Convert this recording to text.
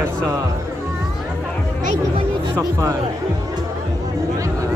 Sa Like the one you did Safari.